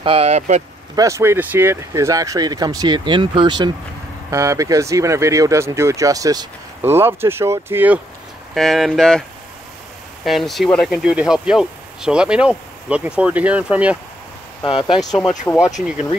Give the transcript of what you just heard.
But the best way to see it is actually to come see it in person, because even a video doesn't do it justice. Love to show it to you and see what I can do to help you out. So let me know. Looking forward to hearing from you. Thanks so much for watching. You can reach